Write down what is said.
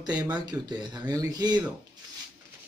Tema que ustedes han elegido.